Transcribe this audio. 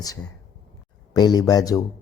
છે. પેલી બાજુ.